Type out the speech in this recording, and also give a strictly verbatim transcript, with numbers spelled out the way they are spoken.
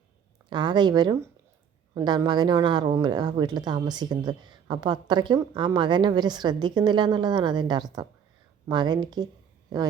ആകെ ഇവരും എന്താണ് മകനുമാണ് ആ റൂമിൽ, ആ വീട്ടിൽ താമസിക്കുന്നത്. അപ്പോൾ അത്രയ്ക്കും ആ മകനെ ഇവർ ശ്രദ്ധിക്കുന്നില്ല എന്നുള്ളതാണ് അതിന്റെ അർത്ഥം. മകനിക്ക്.